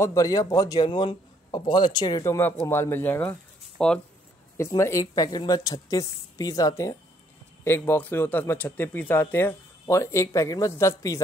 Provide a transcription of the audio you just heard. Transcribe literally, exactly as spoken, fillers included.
बहुत बढ़िया, बहुत जेन्युइन और बहुत अच्छे रेटों में आपको माल मिल जाएगा। और इसमें एक पैकेट में छत्तीस पीस आते हैं, एक बॉक्स जो होता है इसमें छत्तीस पीस आते हैं और एक पैकेट में दस पीस।